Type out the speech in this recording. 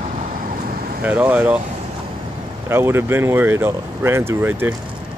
At all, at all. That would have been where it ran through right there.